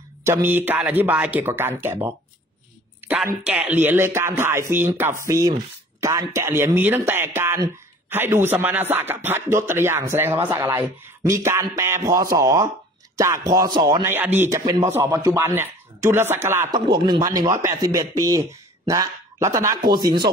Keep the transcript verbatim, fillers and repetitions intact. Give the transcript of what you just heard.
จะมีการอธิบายเกี่ยวกับการแกะบล็อก การแกะเหรียญเลยการถ่ายฟิล์มกับฟิล์มการแกะเหรียญมีตั้งแต่การให้ดูสมณศักดิ์พัดยศแต่ละอย่างแสดงสมณศักดิ์อะไรมีการแปลพศ จากพศในอดีตจะเป็นพศปัจจุบันเนี่ยจุลศักราชต้องบวก หนึ่งพันหนึ่งร้อยแปดสิบเอ็ด ปีนะรัตนโกสินทร์